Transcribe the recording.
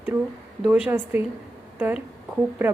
दोष असतील तर खूप.